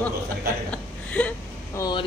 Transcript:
भरोसा नहीं काटेगा। और।